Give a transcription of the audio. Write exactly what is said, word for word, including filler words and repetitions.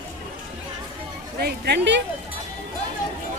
రండి.